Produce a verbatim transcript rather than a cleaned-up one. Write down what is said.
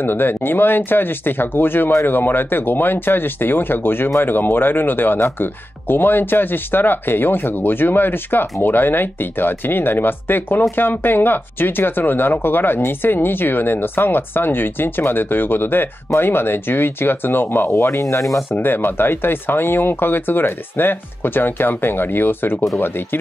ので、にまん円チャージしてひゃくごじゅうマイルがもらえて、ごまん円チャージしてよんひゃくごじゅうマイルがもらえるのではなく、ごまん円チャージしたらよんひゃくごじゅうマイルしかもらえないっていった形になります。で、このキャンペーンがじゅういちがつのなのかからにせんにじゅうよねんのさんがつさんじゅういちにちまでということで、まあ今ね、じゅういちがつのまあ終わりになりますんで、まあ大体さん、よんかげつぐらいですね。こちらのキャンペーンが利用することができる。